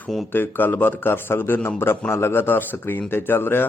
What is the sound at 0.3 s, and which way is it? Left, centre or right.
A man's voice, left.